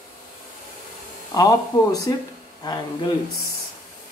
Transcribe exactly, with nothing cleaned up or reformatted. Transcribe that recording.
Opposite angles.